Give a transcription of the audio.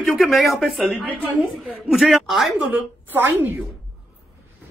क्योंकि मैं यहाँ पे सेलिब्रिटी हूँ, मुझे I am gonna fine you.